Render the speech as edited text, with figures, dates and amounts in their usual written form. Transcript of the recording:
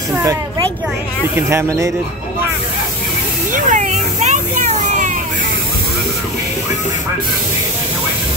Regular now. Decontaminated? Yeah. You were in regular.